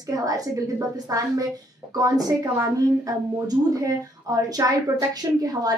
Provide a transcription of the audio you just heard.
के हवाले से गिलगित बल्तिस्तान में कौन से कवानीन मौजूद है और चाइल्ड प्रोटेक्शन के हवाले।